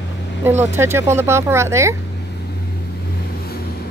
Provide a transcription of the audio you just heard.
Need a little touch up on the bumper right there.